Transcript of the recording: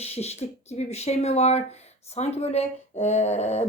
Şişlik gibi bir şey mi var? Sanki böyle.